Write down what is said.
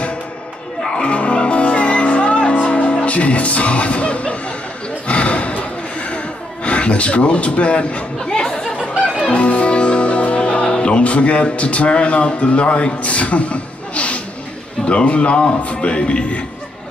Gee, it's hot. Let's go to bed. Yes. Don't forget to turn out the lights. Don't laugh, baby.